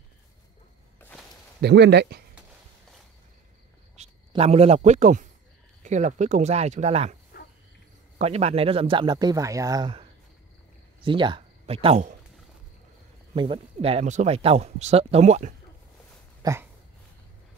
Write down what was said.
Để nguyên đấy. Làm một lần lọc cuối cùng. Khi lọc cuối cùng ra thì chúng ta làm. Còn những bạt này nó rậm rậm là cây vải gì nhỉ? Vải tàu. Mình vẫn để lại một số vải tàu, sợ tàu muộn. Đây.